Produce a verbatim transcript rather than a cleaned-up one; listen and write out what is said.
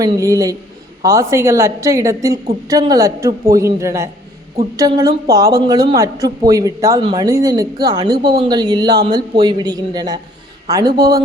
லீலை. ஆசைகள் அற்ற இடத்தில் குற்றங்கள் அற்றுப் போகின்றன. குற்றங்களும் பாவங்களும் அற்றுப் போய்விட்டால் மனிதனுக்கு அனுபவங்கள் இல்லாமல் போய்விடுகின்றன. அனுபவ.